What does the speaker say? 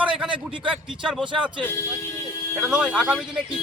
এখানে গুটি কয়েক টিচার বসে আছে, এটা নয়। আগামী দিনে।